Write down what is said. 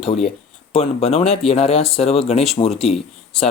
ठेवली आहे. पण बनवण्यात येणाऱ्या सर्व गणेश मूर्ती.